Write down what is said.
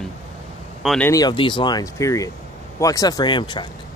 On any of these lines, period. Well, except for Amtrak.